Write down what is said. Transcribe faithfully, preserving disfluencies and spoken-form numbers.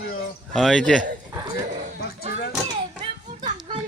Haydi. Bak Ceren. Ben buradan.